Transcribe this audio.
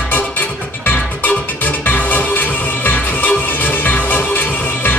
(no speech)